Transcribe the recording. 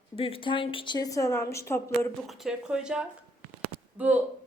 Büyükten küçüğe sıralanmış topları bu kutuya koyacak. Bu.